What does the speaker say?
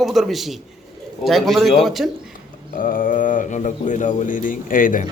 কবুতর বেশি। যাই হোক বন্ধুরা, দেখতে পাচ্ছেন। নটা কইলা বলি রিং, এই দেখেন।